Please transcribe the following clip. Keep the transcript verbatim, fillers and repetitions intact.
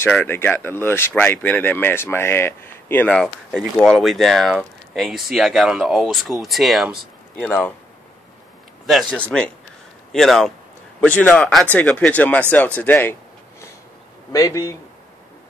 Shirt that got the little stripe in it that matched my hat, you know, and you go all the way down, and you see I got on the old school Timbs, you know. That's just me, you know. But, you know, I take a picture of myself today. Maybe.